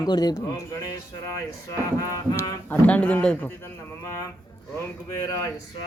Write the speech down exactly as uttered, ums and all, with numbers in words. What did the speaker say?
ఇంకోటి తెపు. ఓం గణేశ్వరాయ స్వాహ. అట్లాంటిది ఉండదు పో. నమః. ఓం కుబేరాయ స్వాహ.